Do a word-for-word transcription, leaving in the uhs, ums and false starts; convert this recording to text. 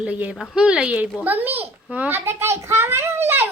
લઈ આવ્યા. હું લઈ આવ્યો? મમ્મી. હા? આપણે કઈ ખાવાનું.